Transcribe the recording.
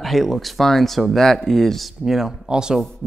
Height looks fine, so that is, you know, also